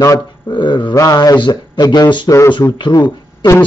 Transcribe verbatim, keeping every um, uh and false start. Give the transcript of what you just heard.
Not rise against those who threw.